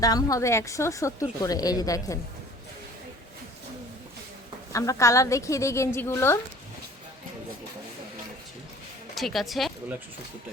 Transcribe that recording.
দাম হবে 170 করে। এই যে দেখেন, আমরা কালার দেখিয়ে দিই গেঞ্জিগুলোর। ঠিক আছে। এগুলো 170 টাকা।